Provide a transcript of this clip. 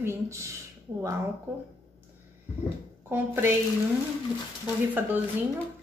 20 o álcool. Comprei um borrifadorzinho.